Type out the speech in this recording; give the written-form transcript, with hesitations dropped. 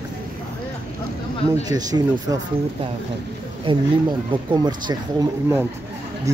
Moet je zien hoeveel voertuigen. En niemand bekommert zich om iemand die.